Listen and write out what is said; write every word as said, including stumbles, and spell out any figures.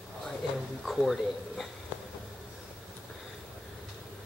I am recording.